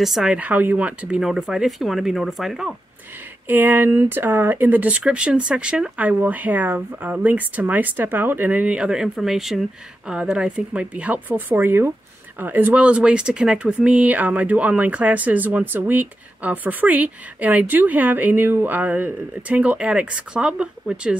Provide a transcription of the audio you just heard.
Decide how you want to be notified, if you want to be notified at all. And in the description section, I will have links to my StepOut and any other information that I think might be helpful for you, as well as ways to connect with me. I do online classes once a week for free, and I do have a new Tangle Addicts Club, which is